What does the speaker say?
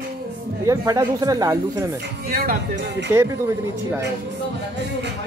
ये फटा दूसरे लाल दूसरे में ये उड़ाते हैं ना। ये टेप भी तुम इतनी अच्छी लाए हो।